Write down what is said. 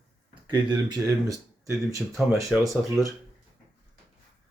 Qeyd edim ki, evimiz dediyim kimi tam əşyalı satılır.